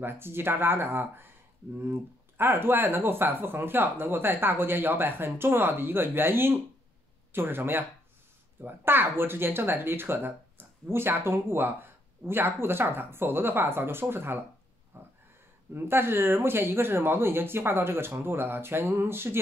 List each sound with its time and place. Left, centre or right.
0.0 s speech: right
14.9 s a sound: right
15.7 s speech: right